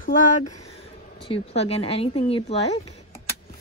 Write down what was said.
Plug to plug in anything you'd like.